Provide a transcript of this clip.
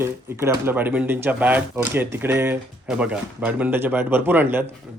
इकडे आपल्या बॅडमिंटनच्या बॅट. ओके, तिकडे हे बघा, बॅडमिंटनच्या बॅट भरपूर आणल्यात.